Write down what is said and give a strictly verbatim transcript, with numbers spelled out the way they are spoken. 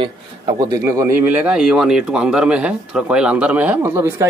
आपको देखने को नहीं मिलेगा। ए one A to अंदर में है, थोड़ा कॉइल अंदर में है, मतलब इसका।